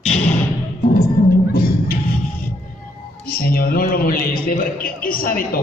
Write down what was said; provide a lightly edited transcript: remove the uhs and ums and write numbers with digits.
Señor, no lo moleste. ¿Qué sabe tocar?